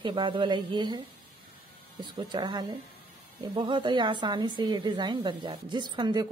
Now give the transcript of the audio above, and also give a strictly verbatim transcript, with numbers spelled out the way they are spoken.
के बाद वाला ये है, इसको चढ़ा लें। ये बहुत ही आसानी से ये डिजाइन बन जाता है। जिस फंदे को।